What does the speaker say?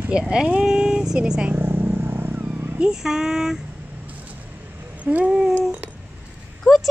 Ya, sini sayang. Iha. Kucing.